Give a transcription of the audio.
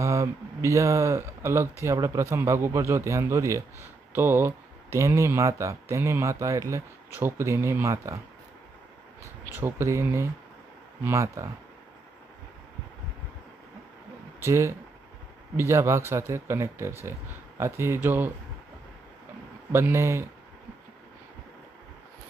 બીજા અલગથી આપણે પ્રથમ ભાગ ઉપર જો ધ્યાન દોરીએ તો તેની માતા, તેની માતા એટલે છોકરીની માતા, છોકરીની માતા જે બીજા ભાગ સાથે કનેક્ટેડ છે. આથી જો બંને.